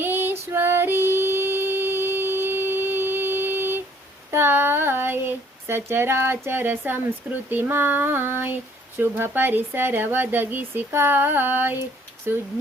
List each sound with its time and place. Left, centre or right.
0.0 s female singing: right
4.3 s a sound: right
7.5 s child singing: right
9.0 s speech: right
12.3 s child singing: right